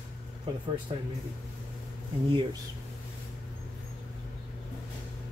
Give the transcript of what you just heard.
For the first time maybe in years.